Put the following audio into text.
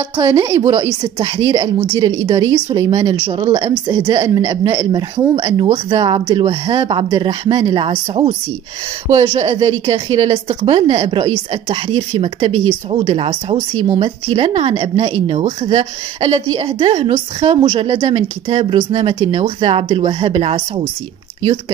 تلقى نائب رئيس التحرير المدير الإداري سليمان الجرل أمس إهداء من أبناء المرحوم النوخذة عبد الوهاب عبد الرحمن العسعوسي، وجاء ذلك خلال استقبال نائب رئيس التحرير في مكتبه سعود العسعوسي ممثلا عن أبناء النوخذة الذي أهداه نسخة مجلدة من كتاب رزنامة النوخذة عبد الوهاب العسعوسي. يذكر.